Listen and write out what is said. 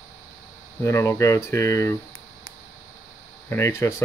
And then it'll go to an HSI.